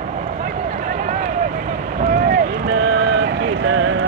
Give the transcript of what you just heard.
किन किन?